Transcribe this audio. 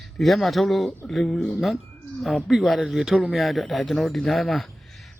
ဒီထဲမှာထုတ်လို့လူနော်ပြီးသွားတဲ့လူတွေထုတ်လို့မရတဲ့အတွက်ဒါကျွန်တော်တို့ဒီနားမှာ။